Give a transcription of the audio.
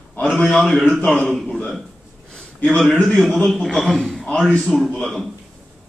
அருமையான எழுத்தாளரும் கூட. இவர் எழுதிய முதல் புத்தகம் ஆழிசூழ் உலகம்.